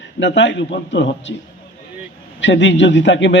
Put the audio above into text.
নেতায় রূপান্তর হচ্ছে। সেদিন যদি তাকে।